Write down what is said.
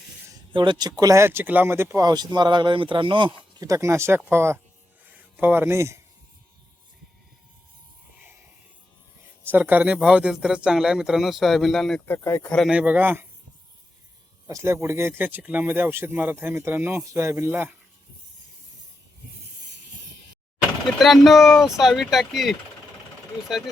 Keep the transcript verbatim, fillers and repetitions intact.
एवढं चिखल आहे, चिखलामध्ये प- औषध मारायला लागला मित्रांनो, कीटकनाशक फवा फवारणी. सरकारने भाव दिला तरच चांगला आहे मित्रांनो सोयाबीनला, नाही तर काय खरं नाही बघा. असल्या गुडघ्या इतक्या चिखलामध्ये औषध मारत आहे मित्रांनो सोयाबीनला. मित्रांनो, सहावी टाकी दिवसाची.